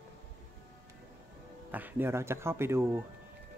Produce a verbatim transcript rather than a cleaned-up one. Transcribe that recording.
เดี๋ยวเราจะเข้าไปดู